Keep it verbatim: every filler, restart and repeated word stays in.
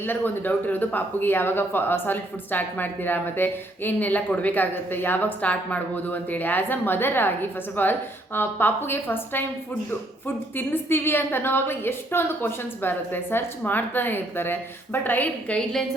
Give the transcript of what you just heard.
ಎಲ್ಲರಿಗೂ ಒಂದು ಡೌಟ್ ಇರೋದು, ಪಾಪುಗೆ ಯಾವಾಗ solid food start ಮಾಡ್ತೀರಾ ಮತ್ತು ಏನೆಲ್ಲ ಕೊಡಬೇಕಾಗುತ್ತೆ, ಯಾವಾಗ ಸ್ಟಾರ್ಟ್ ಮಾಡ್ಬೋದು ಅಂತೇಳಿ. As a mother ಆಗಿ first of all ಪಾಪುಗೆ first time food food ತಿನ್ನಿಸ್ತೀವಿ ಅಂತ ಅನ್ನೋವಾಗಲೇ ಎಷ್ಟೊಂದು ಕ್ವಶನ್ಸ್ ಬರುತ್ತೆ, ಸರ್ಚ್ ಮಾಡ್ತಾನೆ ಇರ್ತಾರೆ. But right guidelines.